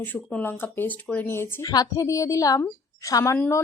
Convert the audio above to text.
শুকনো লঙ্কা পেস্ট করে নিয়েছি। সাথে দিয়ে দিলাম সামান্য।